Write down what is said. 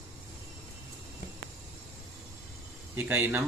ఇక ఈ